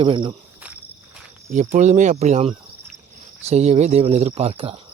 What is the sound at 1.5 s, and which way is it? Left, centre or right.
Speech, right.